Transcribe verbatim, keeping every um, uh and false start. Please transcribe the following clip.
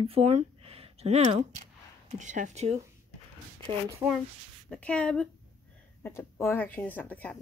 Form. So now we just have to transform the cab. At the, well, actually, it's not the cab.